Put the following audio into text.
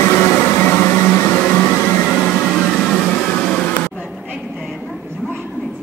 (no speech)